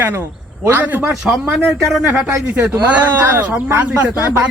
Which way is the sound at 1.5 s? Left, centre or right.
Centre.